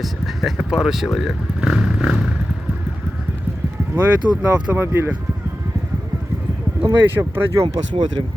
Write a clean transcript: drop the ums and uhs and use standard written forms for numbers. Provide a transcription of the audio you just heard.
Пару человек. Ну и тут на автомобилях. Ну, мы еще пройдем, посмотрим.